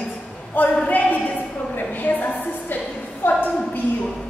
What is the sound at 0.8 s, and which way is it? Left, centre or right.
A woman's voice, left.